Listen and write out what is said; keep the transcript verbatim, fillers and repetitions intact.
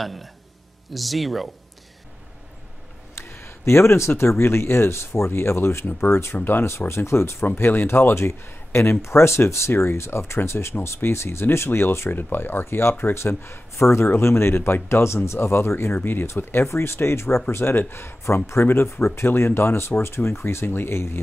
Zero. The evidence that there really is for the evolution of birds from dinosaurs includes, from paleontology, an impressive series of transitional species, initially illustrated by Archaeopteryx and further illuminated by dozens of other intermediates, with every stage represented from primitive reptilian dinosaurs to increasingly avian.